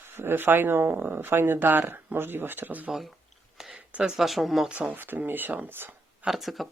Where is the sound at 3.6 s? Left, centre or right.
Centre.